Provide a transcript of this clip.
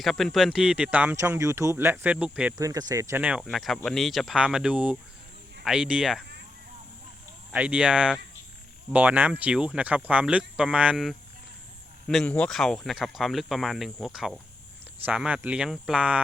ครับเพื่อนๆที่ติดตามช่อง YouTube และ Facebook Page เพื่อนเกษตร Channel นะครับวันนี้จะพามาดู ไอเดีย บ่อน้ำจิ๋วนะครับ ความลึกประมาณ 1 หัวเข่านะครับ ความลึกประมาณ 1 หัวเข่า สามารถเลี้ยงปลา